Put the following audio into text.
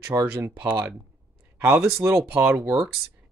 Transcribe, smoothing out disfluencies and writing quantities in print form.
Chargin Pod. How this little pod works